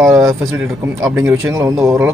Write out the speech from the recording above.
Facility இருக்கும் அப்படிங்கிற விஷயங்களை வந்து ஓரளவுக்கு.